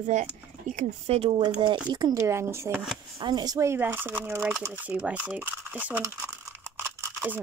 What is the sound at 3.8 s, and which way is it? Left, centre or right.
Speech, right.